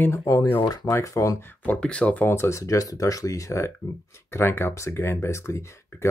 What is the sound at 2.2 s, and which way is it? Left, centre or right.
Speech, left.